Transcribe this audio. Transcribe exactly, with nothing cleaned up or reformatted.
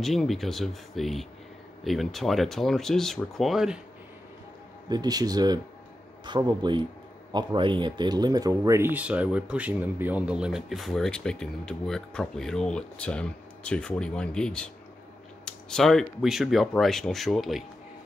Because of the even tighter tolerances required. The dishes are probably operating at their limit already, so we're pushing them beyond the limit if we're expecting them to work properly at all at um, two forty-one gigs. So we should be operational shortly.